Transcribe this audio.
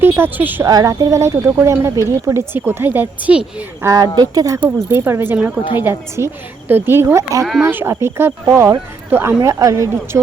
দেখতেই পাচ্ছ রাতের বেলায় টোটো করে আমরা বেরিয়ে পড়েছি। কোথায় যাচ্ছি আর দেখতে থাকো, বুঝতেই পারবে যে আমরা কোথায় যাচ্ছি। তো দীর্ঘ এক মাস অপেক্ষার পর তো আমরা অলরেডি।